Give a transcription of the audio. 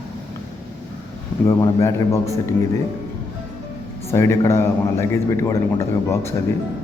ఇంకో మన battery box setting ఇది. సైడ్ ఇక్కడ మన లగేజ్ పెట్టుకోవడానికి ఉంటుంది బాక్స్ అది.